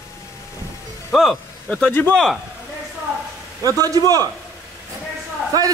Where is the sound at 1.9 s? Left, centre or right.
Left.